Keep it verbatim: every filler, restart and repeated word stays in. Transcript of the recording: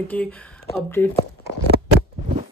की अपडेट।